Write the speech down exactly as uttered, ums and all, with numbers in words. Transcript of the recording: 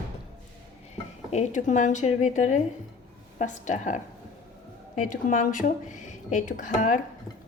এইটুক মাংসের ভিতরে পাঁচটা হাড়, এইটুক মাংস, এইটুক হাড়।